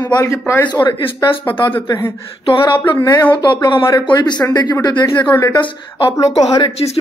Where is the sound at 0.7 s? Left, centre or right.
Left.